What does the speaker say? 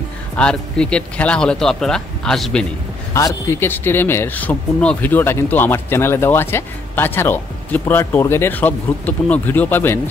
আর cricket খেলা হলে তো আপনারা আসবেনই। আর ক্রিকেট স্টেডিয়ামের সম্পূর্ণ ভিডিওটা কিন্তু আমার চ্যানেলে দেওয়া আছে। তাছাড়াও ত্রিপুরা ট্যুর গাইডের সব গুরুত্বপূর্ণ ভিডিও পাবেন।